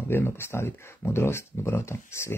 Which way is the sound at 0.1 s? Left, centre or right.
Left.